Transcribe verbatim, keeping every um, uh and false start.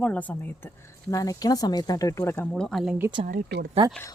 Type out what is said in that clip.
സമയത്ത്, നനയ്ക്കണ സമയത്തായിട്ട് ഇട്ട് കൊടുക്കാൻ പോളൂ. അല്ലെങ്കിൽ ചാരം ഇട്ട് കൊടുത്താൽ.